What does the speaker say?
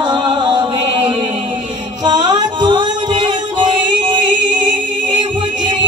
खातून कोई।